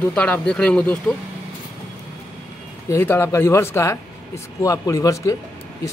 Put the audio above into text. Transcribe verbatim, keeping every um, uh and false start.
दो तार आप देख रहे होंगे दोस्तों, यही तार आपका रिवर्स का है। इसको आपको रिवर्स के इस।